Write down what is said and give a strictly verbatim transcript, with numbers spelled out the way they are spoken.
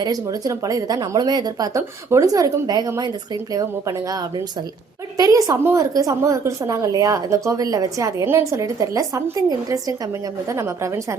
Marriage முடிஞ்சிடும் போல. இதுதான் நம்மளுமே எதிர்பார்த்தோம். முடிஞ்ச வரைக்கும் வேகமா இந்த ஸ்க்ரீன் பிளேவை மூவ் பண்ணுங்க அப்படின்னு சொல்லி. பட் பெரிய சம்பவம் இருக்கு, சம்பவம் இருக்குன்னு சொன்னாங்க இல்லையா இந்த கோவில்ல வச்சு, அது என்னன்னு சொல்லிட்டு தெரியல. Something interesting coming அப்படின்னு தான் நம்ம பிரவீன் சார்.